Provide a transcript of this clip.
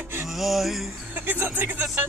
Hi. He's not taking the.